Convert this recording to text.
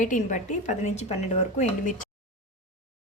వెరైటీని బట్టి 10 నుంచి 12 వరకు ఎండుమిర్చి.